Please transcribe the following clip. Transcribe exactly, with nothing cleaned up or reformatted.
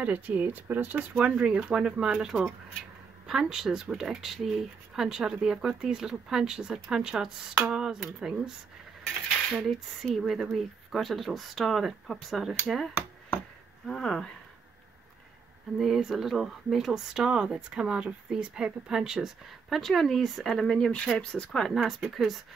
It yet, but I was just wondering if one of my little punches would actually punch out of there. I've got these little punches that punch out stars and things. So let's see whether we've got a little star that pops out of here. Ah, and there's a little metal star that's come out of these paper punches. Punching on these aluminium shapes is quite nice because